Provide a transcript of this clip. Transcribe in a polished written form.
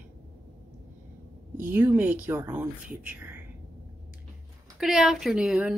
You make your own future. Good afternoon.